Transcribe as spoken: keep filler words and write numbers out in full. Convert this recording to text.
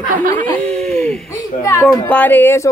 Compare eso.